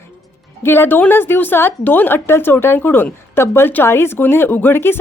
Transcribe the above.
गेल्या दोनच दिवसात दोन अट्टल चोरट्यांकडून तब्बल 40 गुन्हे उघडकीस.